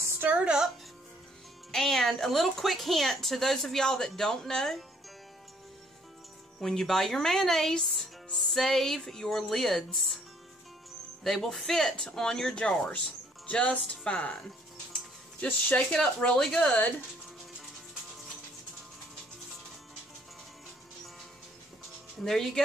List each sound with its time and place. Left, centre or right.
0.2 s speech: right
1.7 s speech: centre
6.6 s speech: centre
11.2 s speech: centre
15.7 s speech: centre
22.2 s speech: centre